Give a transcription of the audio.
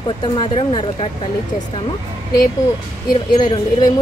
కొత్త మాధవరం, నర్వకాట్పల్లి చేస్తాము. రేపు 22, 23.